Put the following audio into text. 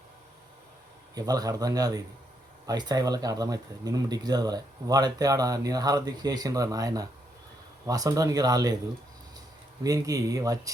ఎవరికి అర్థం కాదు ఇది. పై స్థాయి వాళ్ళకి అర్థమవుతుంది. మినిమం డిగ్రీ చదవాలి. వాడైతే ఆడ నిరాహార దీక్ష చేసిండ్రా నాయన, వసంతానికి రాలేదు వీనికి వచ్చి.